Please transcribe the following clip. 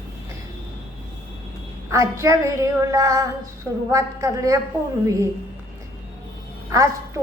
आजच्या व्हिडिओला सुरुवात करण्यापूर्वी आज.